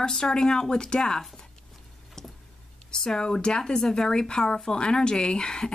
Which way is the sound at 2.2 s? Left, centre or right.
Centre.